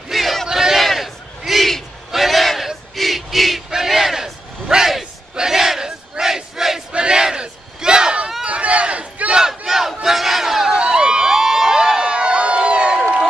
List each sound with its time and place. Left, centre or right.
0.1 s battle cry: centre
0.5 s battle cry: centre
2.1 s a sound: centre
3.7 s battle cry: centre; by 9.4 s right
9.4 s battle cry: centre
10.8 s crowd: centre